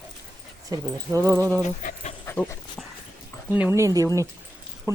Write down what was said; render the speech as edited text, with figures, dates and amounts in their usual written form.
ശരി ദോ ദോ ദോ ദോ ദോ. ഓ, ഉണ്ണി ഉണ്ണി എന്തി ഉണ്ണി?